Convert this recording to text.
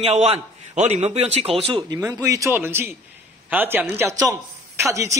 要换，哦，你们不用去投诉，你们不会做人去，还要讲人家重，卡机器。